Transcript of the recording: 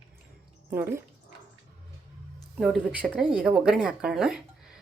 ನೋಡಿ ನೋಡಿ ವೀಕ್ಷಕರೇ, ಈಗ ಒಗ್ಗರಣೆ ಹಾಕೋಣ.